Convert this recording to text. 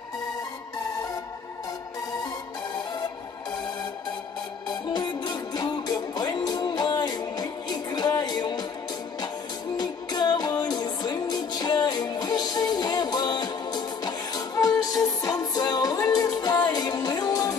Мы друг друга понимаем, мы играем, никого не замечаем. Выше неба, выше солнца улетаем. Мы.